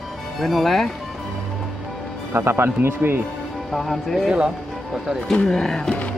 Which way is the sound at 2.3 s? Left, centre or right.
Right.